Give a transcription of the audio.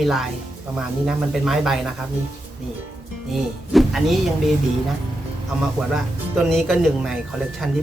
ลายประมาณนี้นะ มันเป็นไม้ใบนะครับ นี่นี่นี่ อันนี้ยัง baby นะ เอามาอวดว่าต้นนี้ก็หนึ่งในคอลเลกชันที่